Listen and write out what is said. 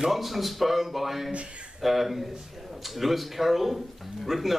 Nonsense poem by Lewis Carroll, written